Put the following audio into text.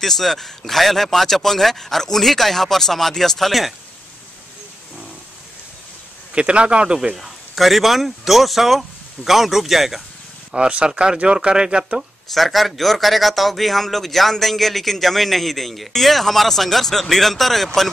30 घायल है, 5 अपंग है और उन्हीं का यहाँ पर समाधि स्थल है। कितना गांव डूबेगा? करीबन 200 गांव डूब जाएगा। और सरकार जोर करेगा तो? सरकार जोर करेगा तो भी हम लोग जान देंगे, लेकिन जमीन नहीं देंगे। ये हमारा संघर्ष निरंतर।